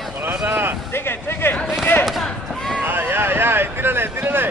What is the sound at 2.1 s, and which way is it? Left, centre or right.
Basketball bounce, centre.